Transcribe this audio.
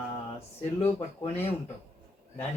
Cell పట్టుకొనే ఉంటావు. దాన్ని.